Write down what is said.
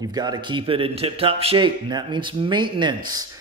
You've got to keep it in tip-top shape, and that means maintenance.